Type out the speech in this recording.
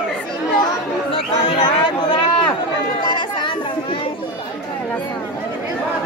Simón. No, para Sandra.